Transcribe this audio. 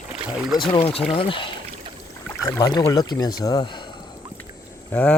자, 이것으로 저는 만족을 느끼면서.